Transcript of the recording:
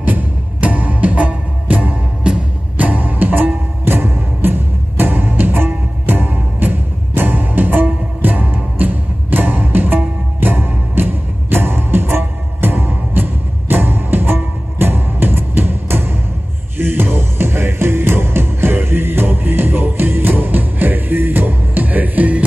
(no speech)